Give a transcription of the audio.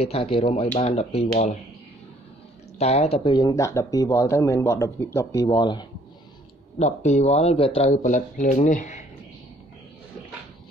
ថាគេរុំឲ្យបាន12វ៉ុលតែពេលយើងដាក់12វ៉ុលទៅមិនបត់12វ៉ុល12វ៉ុលវាត្រូវផលិតភ្លើងនេះ។